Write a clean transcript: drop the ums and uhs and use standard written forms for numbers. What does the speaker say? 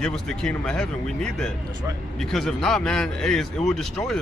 Give us the kingdom of heaven. We need that. That's right. Because if not, man, hey, it will destroy